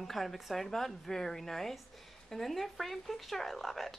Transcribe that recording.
I'm kind of excited about. Very nice. And then their framed picture. I love it.